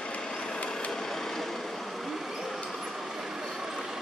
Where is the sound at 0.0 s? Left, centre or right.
Left; by 2.3 s centre.